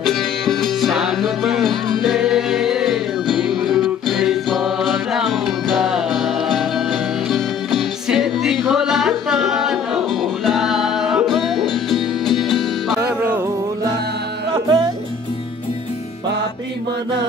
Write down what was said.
सानो मनले हुरुक्कै बनाउँदा सेती खोला तरौला। पापी मन।